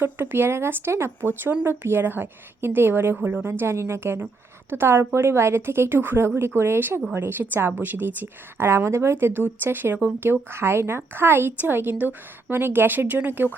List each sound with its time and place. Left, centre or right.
0.0 s a woman's voice: right
1.3 s a woman's voice: right
9.1 s a woman's voice: right